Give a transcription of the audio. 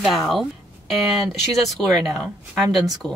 Val, and she's at school right now. I'm done school.